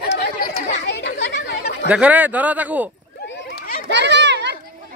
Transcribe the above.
ଦେଖ ରେ, ଧର ତାକୁ।